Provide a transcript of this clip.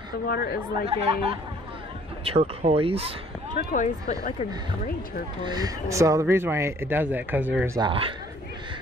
The water is like a turquoise. Turquoise, but like a gray turquoise. So the reason why it does that, because there's